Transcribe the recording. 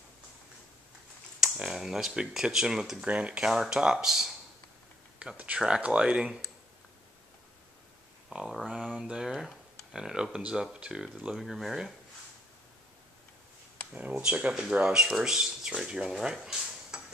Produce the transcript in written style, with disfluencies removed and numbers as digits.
And nice big kitchen with the granite countertops. Got the track lighting all around there, and it opens up to the living room area. And we'll check out the garage first. It's right here on the right.